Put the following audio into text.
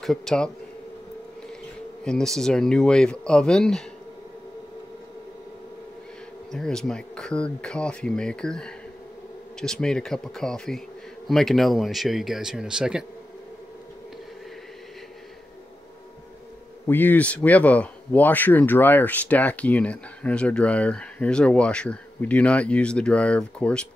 Cooktop. And this is our NuWave oven. There is my Keurig coffee maker. Just made a cup of coffee. I'll make another one and show you guys here in a second. We have a washer and dryer stack unit. Here's our dryer. Here's our washer. We do not use the dryer, of course.